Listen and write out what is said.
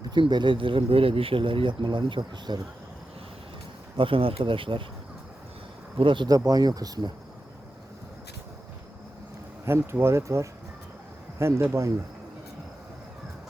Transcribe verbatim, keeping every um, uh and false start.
Bütün belediyelerin böyle bir şeyleri yapmalarını çok isterim. Bakın arkadaşlar. Burası da banyo kısmı. Hem tuvalet var hem de banyo.